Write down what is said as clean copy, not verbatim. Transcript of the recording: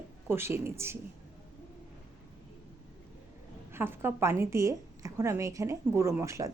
কষিয়ে নিচ্ছি। Half cup পানি দিয়ে এখন আমি এখানে গুঁড়ো মশলা।